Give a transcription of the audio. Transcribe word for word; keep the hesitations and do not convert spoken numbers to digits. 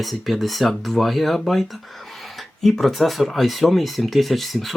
тисяч п'ятдесят два гігабайта і процесор i сім сім тисяч сімсот.